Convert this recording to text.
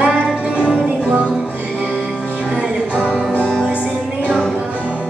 Alam ko.